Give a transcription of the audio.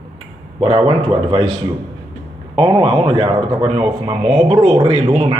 But I want to advise you, ọrụ a ụnụ ya arụtakwana ya ọfụma ma ọ bụrụ real ụnụ.